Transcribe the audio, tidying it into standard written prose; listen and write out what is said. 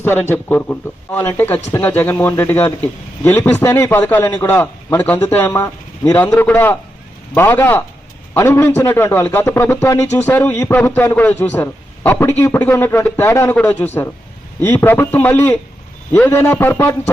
చెప్పి కోరుకుంటూ, కావాలంటే ఖచ్చితంగా జగన్మోహన్ రెడ్డి గారికి గెలిపిస్తేనే ఈ పథకాలన్నీ కూడా మనకు అందుతాయమ్మా. మీరందరూ కూడా బాగా అనుభవించినటువంటి వాళ్ళు, గత ప్రభుత్వాన్ని చూశారు, ఈ ప్రభుత్వాన్ని కూడా చూశారు, అప్పటికి ఇప్పటికి ఉన్నటువంటి తేడాను కూడా చూశారు. ఈ ప్రభుత్వం మళ్ళీ ఏదైనా పొరపాటు.